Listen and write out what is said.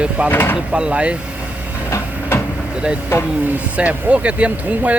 ปลาหลุดหรือปลาไหล จะได้ต้มแซ่บโอ้แกเตรียมถุงไว้